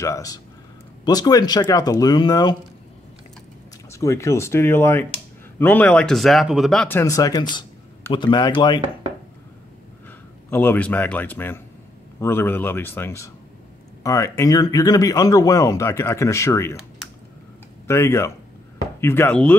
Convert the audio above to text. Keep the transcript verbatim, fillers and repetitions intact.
Let's go ahead and check out the lume though. Let's go ahead and kill the studio light. Normally I like to zap it with about ten seconds with the mag light. I love these mag lights, man. Really, really love these things. All right, and you're, you're gonna be underwhelmed, I can, I can assure you. There you go. You've got little